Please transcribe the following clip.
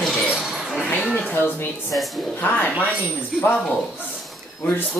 Bear. And Hyena tells me, says, "Hi, my name is Bubbles." We were just